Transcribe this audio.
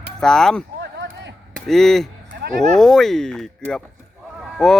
สาม สี่โอ้ยเกือบ โอ้